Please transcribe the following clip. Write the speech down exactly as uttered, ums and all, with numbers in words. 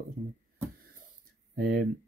Or something. Um,